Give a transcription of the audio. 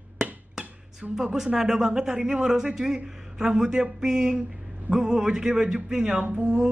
Sumpah gue senada banget hari ini sama Rose cuy. Rambutnya pink, gue bawa baju kayak baju pink, ya ampun.